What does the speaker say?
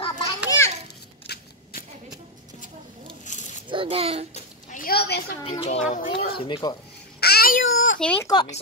Banyak. Sudah. Ayo besok minum Sini kok. Ayo. Sini kok.